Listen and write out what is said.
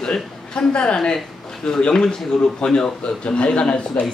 한 달 안에 그 영문책으로 번역 발간할 수가.